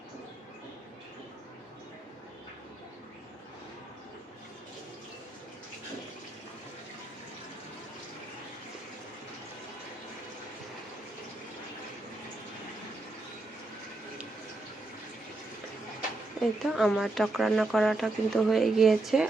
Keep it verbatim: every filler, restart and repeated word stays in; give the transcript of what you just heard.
এই তো আমার টক রান্না করাটা কিন্তু হয়ে গিয়েছে।